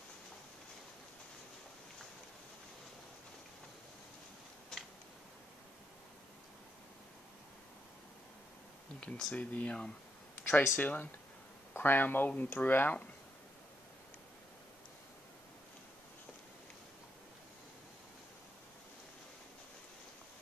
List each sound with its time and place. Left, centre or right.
4.7 s scissors: centre
9.0 s speech: centre